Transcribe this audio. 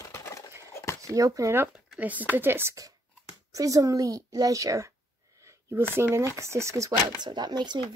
So you open it up, this is the disc. Prism Leisure. You will see in the next disc as well, so that makes me